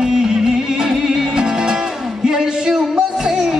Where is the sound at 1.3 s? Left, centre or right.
Right.